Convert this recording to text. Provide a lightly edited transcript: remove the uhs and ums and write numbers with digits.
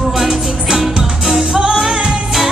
I take some of your poison.